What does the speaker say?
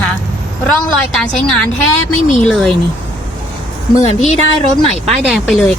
ร่องรอยการใช้งานแทบไม่มีเลยนี่ เหมือนพี่ได้รถใหม่ป้ายแดงไปเลย